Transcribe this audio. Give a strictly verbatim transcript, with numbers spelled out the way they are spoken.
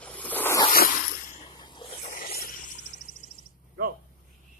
Go.